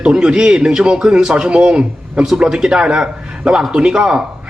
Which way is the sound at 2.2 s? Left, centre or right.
Centre.